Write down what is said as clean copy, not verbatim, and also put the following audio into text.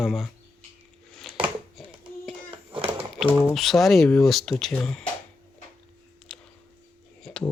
આમાં. તો સારી એવી વસ્તુ છે. તો.